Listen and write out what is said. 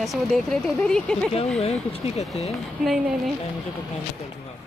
ऐसे वो देख रहे थे इधर ही। तो क्या हुआ है, कुछ नहीं कहते हैं। नहीं नहीं नहीं, मैं मुझे पकड़ाना कर दूंगा।